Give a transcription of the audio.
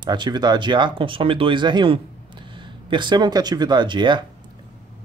A atividade A consome 2 R1. Percebam que a atividade E